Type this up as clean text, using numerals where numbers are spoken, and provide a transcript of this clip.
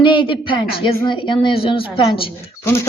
Neydi? Penç. Yanına yazıyorsunuz penç. Bunu.